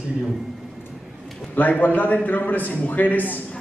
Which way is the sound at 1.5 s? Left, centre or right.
Left.